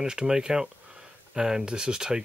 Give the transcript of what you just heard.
Managed to make out, and this was taken.